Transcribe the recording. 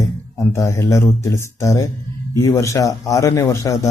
ಅಂತ ಎಲ್ಲರೂ ತಿಳಿಸುತ್ತಾರೆ. ಈ ವರ್ಷ 6ನೇ ವರ್ಷದ.